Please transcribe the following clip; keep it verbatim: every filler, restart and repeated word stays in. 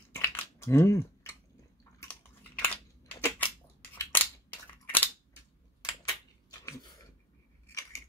음.